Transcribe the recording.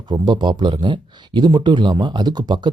ரொம்ப பாப்புலருங்க. இது மட்டும் இல்லாமல் அதுக்கு பக்கத்தில்.